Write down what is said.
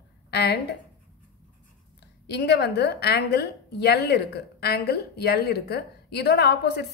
And இங்கே வந்து angle L இருக்குது, ஆங்கிள் எல் இருக்குது. இதோட ஆப்போசிட்.